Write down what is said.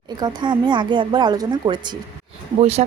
কথা আমি আগে একবার আলোচনা করেছি। বৈশাখ।